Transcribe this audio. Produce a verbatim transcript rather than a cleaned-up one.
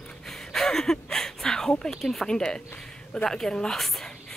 So I hope I can find it without getting lost.